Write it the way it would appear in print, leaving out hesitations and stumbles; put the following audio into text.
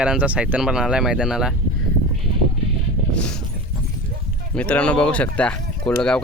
सायतन पण आलाय मैदानाला. मित्रांनो, बघू शकता कोलगाव.